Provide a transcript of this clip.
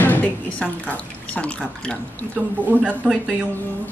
Tig isang cup lang. Itong buo na to, ito yung